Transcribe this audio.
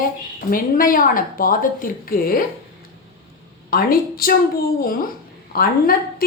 மென்மையான பாதத்திற்கு அனிச்சம்பூவும் அன்னத்தின்.